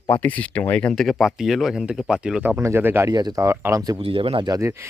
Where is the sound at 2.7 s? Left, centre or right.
Right.